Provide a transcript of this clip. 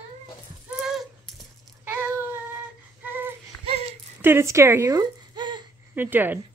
Did it scare you? It did.